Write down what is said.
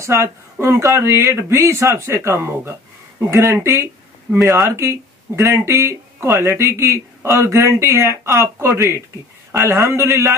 साथ उनका रेट भी सबसे कम होगा। गारंटी मेयार की, गारंटी क्वालिटी की और गारंटी है आपको रेट की। अल्हम्दुलिल्लाह।